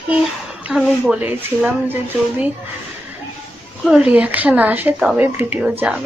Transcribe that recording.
আমি বলেইছিলাম যে যদি কোনো রিয়াকশান আসে তবে ভিডিও যাবে।